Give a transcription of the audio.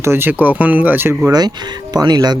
যে কখন গাছের গোড়ায় পানি লাগবে।